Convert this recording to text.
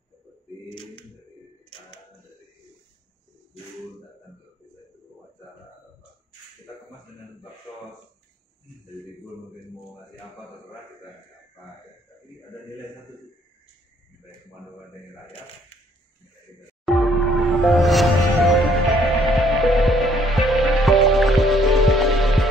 Dapat tim dari kita, dari Tribun datang ke desa itu wawancara apa. Kita kemas dengan baksos. Dari Tribun mungkin mau ngasih apa terserah, kita ngasih apa ya. Tapi ada nilai satu, nilai kemanusiaan dari rakyat, nilai kita.